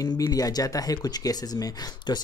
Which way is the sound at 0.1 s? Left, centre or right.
Left.